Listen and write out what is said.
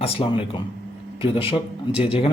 আসসালামু আলাইকুম প্রিয় দর্শক, যে যেখানে।